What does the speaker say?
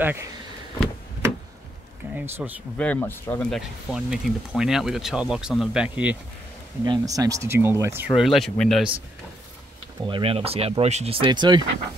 Back. Again, sort of very much struggling to actually find anything to point out. We've got child locks on the back here. Again, the same stitching all the way through. Electric windows all the way around. Obviously, our brochure just there too.